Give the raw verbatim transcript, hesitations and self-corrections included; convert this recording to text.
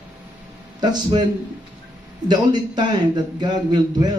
That's when the only time that God will dwell.